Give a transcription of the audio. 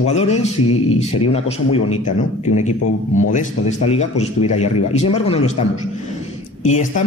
Jugadores y sería una cosa muy bonita, ¿no? Que un equipo modesto de esta liga pues estuviera ahí arriba. Y sin embargo no lo estamos. Y estamos.